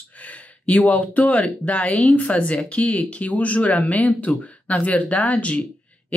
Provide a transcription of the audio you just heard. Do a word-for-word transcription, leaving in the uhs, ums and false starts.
E o autor dá ênfase aqui que o juramento, na verdade,